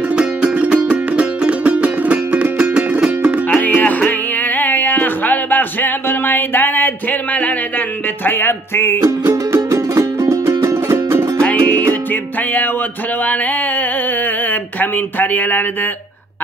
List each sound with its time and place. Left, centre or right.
0.1 s music: centre
3.4 s music: left
9.0 s music: right
11.4 s music: left
13.2 s a sound: left